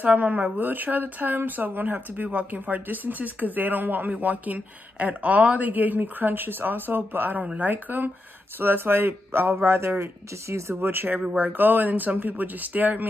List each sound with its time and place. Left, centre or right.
0.0 s speech: right
11.3 s speech: right